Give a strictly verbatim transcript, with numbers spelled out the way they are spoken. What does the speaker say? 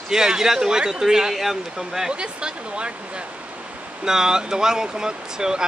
Yeah, you'd have to wait till three A M to come back. We'll get stuck if the water comes up. No, the water won't come up till.